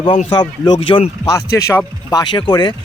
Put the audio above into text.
এবং সব লোকজন আসছে সব বাসে করে।